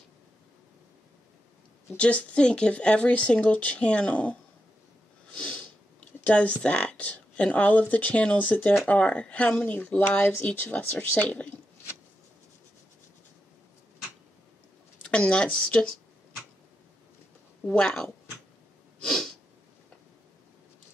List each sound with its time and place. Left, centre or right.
2.0 s speech: centre
5.4 s speech: centre
15.0 s speech: centre
17.6 s speech: centre
19.0 s sneeze: centre